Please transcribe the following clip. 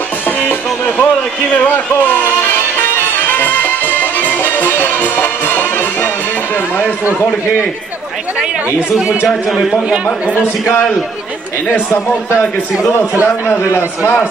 Dijo, mejor aquí me bajo. Nuevamente el maestro Jorge y sus muchachos le pongan marco musical en esta monta que sin duda será una de las más.